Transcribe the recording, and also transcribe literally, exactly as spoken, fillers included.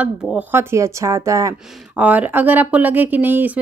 बहुत ही अच्छा आता है। और अगर आपको लगे कि नहीं इसमें।